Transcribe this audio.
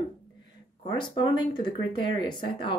Corresponding to the criteria set out.